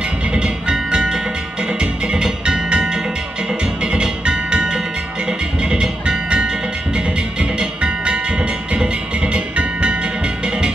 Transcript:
(no speech)